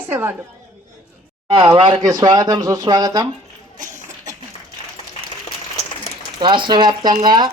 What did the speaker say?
చేసేవాళ్ళు. వారికి స్వాగతం, సుస్వాగతం. రాష్ట్ర వ్యాప్తంగా.